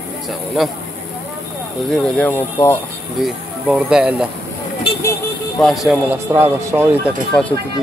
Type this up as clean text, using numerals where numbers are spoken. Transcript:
Diciamo, no? Così vediamo un po' di bordello. Qua siamo alla strada solita che faccio tutti.